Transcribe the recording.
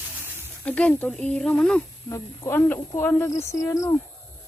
Again, tul ira man no. Nagkuan kuan lagi siya no.